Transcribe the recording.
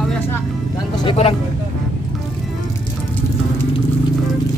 Wios ah. Gantos. Ini kurang.